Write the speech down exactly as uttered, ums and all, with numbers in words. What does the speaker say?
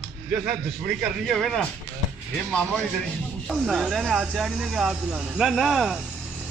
जैसा दुश्मनी करनी है ना, ये मामा ही। ने हाथ चढ़ने के हाथ चलाना। ना ना।